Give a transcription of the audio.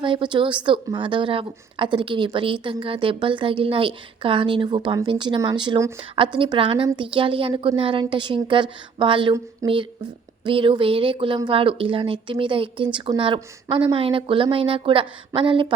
వైపు చూస్తూ మాధవరావు, అతనికి విపరీతంగా దెబ్బలు తగిలినాయి. కానీ నువ్వు పంపించిన మనుషులు అతని ప్రాణం తీయాలి అనుకున్నారంట శంకర్. వాళ్ళు వీరు వేరే కులం వాడు ఇలా నెత్తి మీద ఎక్కించుకున్నారు. మనం ఆయన కులమైనా కూడా మనల్ని.